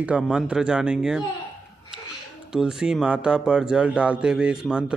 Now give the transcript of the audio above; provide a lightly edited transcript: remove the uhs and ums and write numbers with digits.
का मंत्र जानेंगे। तुलसी माता पर जल डालते हुए इस मंत्र।